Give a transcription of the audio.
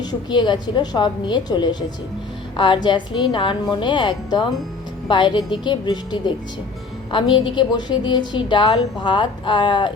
শুকিয়ে গেছিলো, সব নিয়ে চলে এসেছি। আর জ্যাসলিন আনমনে একদম বাইরের দিকে বৃষ্টি দেখছে। আমি এদিকে বসিয়ে দিয়েছি ডাল ভাত, আর।